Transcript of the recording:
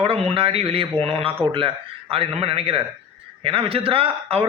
முன்னாடி வெளியே போகணும் நாக் அவுட்டில் அப்படின்னு நம்ம நினைக்கிறார். ஏன்னா விசித்ரா அவர்.